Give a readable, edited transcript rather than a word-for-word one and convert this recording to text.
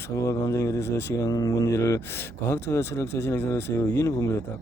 사고와 감정에 대해서 시간 문제를 과학자, 철학자, 신학자에서 의견이 분분했다.